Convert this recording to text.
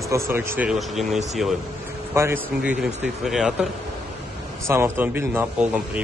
144 лошадиные силы. В паре с этим двигателем стоит вариатор. Сам автомобиль на полном приводе.